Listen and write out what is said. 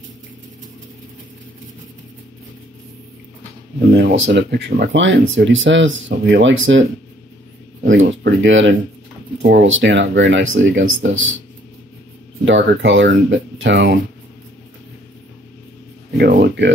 And then we'll send a picture to my client and see what he says. Hopefully he likes it. I think it looks pretty good, and Thor will stand out very nicely against this darker color and tone. I think it'll look good.